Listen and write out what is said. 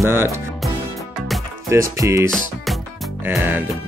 Nut, this piece, and